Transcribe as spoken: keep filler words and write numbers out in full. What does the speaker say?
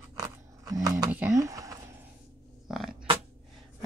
There we go. Right.